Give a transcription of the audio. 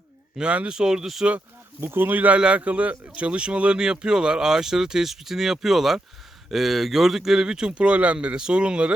Mühendis ordusu bu konuyla alakalı çalışmalarını yapıyorlar. Ağaçları tespitini yapıyorlar. Gördükleri bütün problemleri, sorunları.